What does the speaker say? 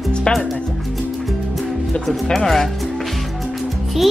Spell it, Nasya. Look at the camera.